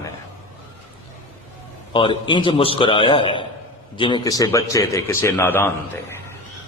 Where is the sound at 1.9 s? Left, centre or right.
Centre.